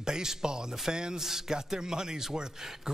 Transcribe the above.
Baseball, and the fans got their money's worth.